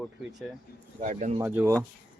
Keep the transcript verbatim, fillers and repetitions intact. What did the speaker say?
ગોઠવી છે ગાર્ડનમાં, જુઓ.